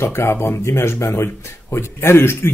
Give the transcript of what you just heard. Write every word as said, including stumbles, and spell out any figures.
Sakában, Gyimesben, hogy, hogy erős.